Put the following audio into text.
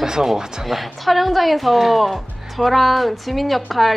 뺏어 먹었잖아요. 촬영장에서 저랑 지민 역할.